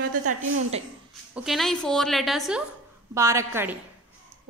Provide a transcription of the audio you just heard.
తర్వాత 13 ఉంటాయి. ఓకేనా? ఈ 4 లెటర్స్ బారక్కడి.